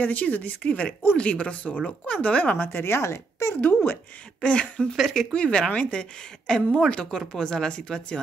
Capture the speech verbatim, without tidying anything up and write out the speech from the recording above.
Deciso di scrivere un libro solo quando aveva materiale per due, per, perché qui veramente è molto corposa la situazione.